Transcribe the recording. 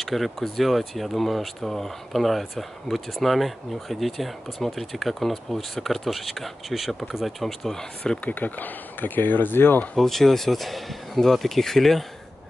Рыбку сделать, я думаю, что понравится. Будьте с нами, не уходите, посмотрите, как у нас получится картошечка. Хочу еще показать вам, что с рыбкой, как я ее разделал. Получилось вот два таких филе.